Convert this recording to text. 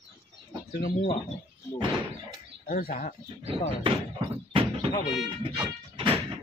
这个母啊，母23，到了，差不离。